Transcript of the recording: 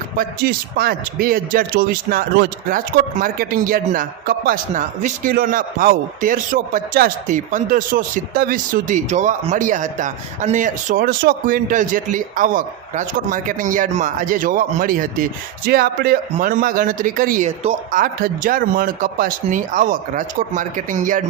25/5/2024ના રોજ રાજકોટ માર્કેટિંગ યાર્ડના કપાસના 20 કિલોના ભાવ 1350થી 1527 સુધી જોવા મળ્યા હતા અને 1600 ક્વિન્ટલ જેટલી આવક રાજકોટ માર્કેટિંગ યાર્ડમાં આજે જોવા મળી હતી. જે આપણે મણમાં ગણતરી કરીએ તો 8000 મણ કપાસની આવક રાજકોટ માર્કેટિંગ યાર્ડ.